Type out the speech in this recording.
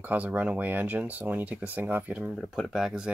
Cause a runaway engine, so when you take this thing off, you have to remember to put it back exactly.